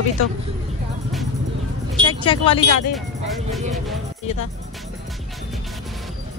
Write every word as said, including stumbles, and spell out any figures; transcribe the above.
अभी तो check check वाली ज़्यादा ये था।